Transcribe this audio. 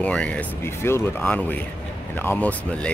Boring as to be filled with ennui and almost malaise.